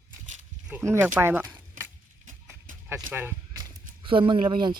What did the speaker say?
มึงอยากไปบ่ พาสิไปนะ ส่วนมึงแล้วไปยัง